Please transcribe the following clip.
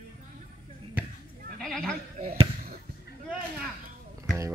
Hay.